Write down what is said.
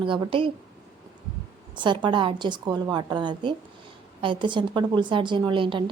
కాబట్టి సరిపడా యాడ్ చేసుకోవాలి వాటర్ అనేది. అయితే చింతపండు పులుసు యాడ్ చేయని వాళ్ళు ఏంటంటే